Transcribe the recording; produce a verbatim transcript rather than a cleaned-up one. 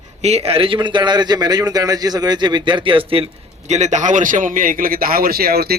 ही arrangement करणारे जे management करणारे जे सगळे जे विद्यार्थी असतील, गेले दहा वर्ष मग मी ऐकलं की दहा वर्ष यावरती.